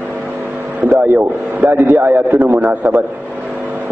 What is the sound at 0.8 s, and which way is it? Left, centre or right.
A man's voice, right.